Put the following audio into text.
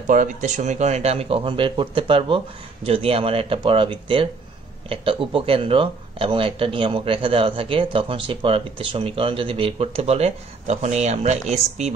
পরাবৃত্তের সমীকরণ এটা আমি কখন বের করতে পারবো? যদি আমার একটা পরাবৃত্তের একটা উপকেন্দ্র এবং একটা নিয়ামক রেখা দেওয়া থাকে, তখন সেই পরাবৃত্তের সমীকরণ যদি বের করতে বলে, তখন এই আমরা এসপি।